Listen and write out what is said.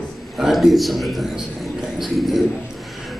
I did some of the things, same things he did.